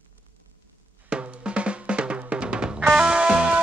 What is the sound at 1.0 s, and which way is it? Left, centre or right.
Drum, right.